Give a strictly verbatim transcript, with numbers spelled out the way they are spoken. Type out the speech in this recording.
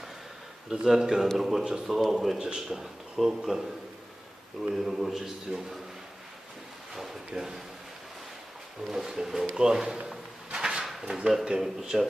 Розетка над робочим столом, витяжка, духовка, другий робочий стіл. Отаке. У нас є балкон. Розетка, виключатель.